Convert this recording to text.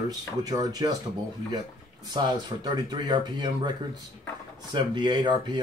Which are adjustable. You got size for 33 RPM records, 78 RPM.